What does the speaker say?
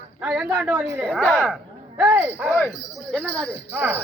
நான் எங்க ஆண்டு வருகிறேன்? ஏய், என்ன நாடு?